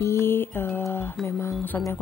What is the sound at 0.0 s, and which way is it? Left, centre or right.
Mantra, left.